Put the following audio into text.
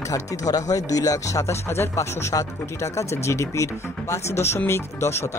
ঘাটতি ধরা হয় 2,27,507 কোটি টাকা, যা জিডিপির 5.10%।